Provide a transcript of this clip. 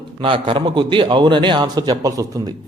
నా కర్మ కొద్దీ అవుననే ఆన్సర్ చెప్పాల్సి వస్తుంది.